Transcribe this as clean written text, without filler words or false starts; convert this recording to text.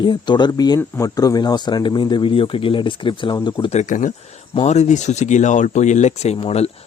தொடர்பு எண் மற்றும் விலாசம் ரெண்டுமே இந்த வீடியோக்கு கீழே டிஸ்கிரிப்ஷனில் வந்து கொடுத்துருக்காங்க. Maruti சுசுகியில் Alto LXI model.